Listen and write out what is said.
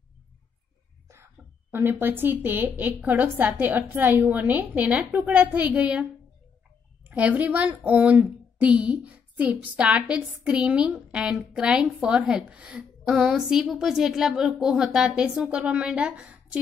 અને પછી તે એક ખડક સાથે અથડાયું અને તેના ટુકડા થઈ ગયા. Everyone on the ship started screaming and crying for help. Ship ઉપર જેટલા લોકો હતા તે શું કરવા માંડ્યા?